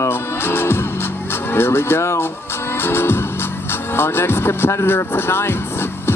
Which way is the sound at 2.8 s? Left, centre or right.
Left.